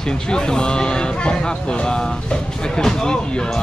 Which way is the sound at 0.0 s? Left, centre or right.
Centre.